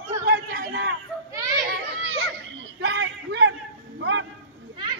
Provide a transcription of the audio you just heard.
Chạy nào. Chạy, Nguyên. Tốt.